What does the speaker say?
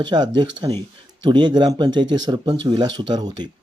अध्यक्षस्थानी तुडिये ग्रामपंचायतीचे सरपंच विलास सुतार होते.